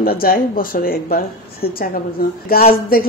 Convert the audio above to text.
আমরা যাই বছরে একবার চা খাবার জন্য। গাছ দেখলে।